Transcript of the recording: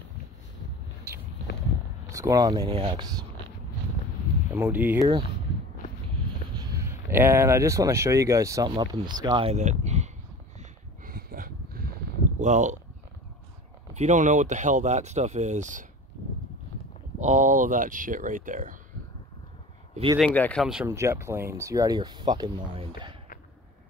What's going on, maniacs? MOD here. And I just want to show you guys something up in the sky that, well, if you don't know what the hell that stuff is, all of that shit right there. If you think that comes from jet planes, you're out of your fucking mind.